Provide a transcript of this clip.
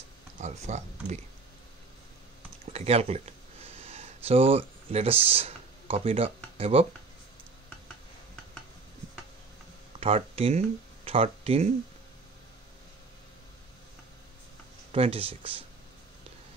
Alpha B. Okay, calculate. So let us copy the above. 13 13 26.